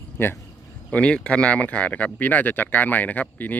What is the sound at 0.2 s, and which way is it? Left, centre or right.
Speech, left.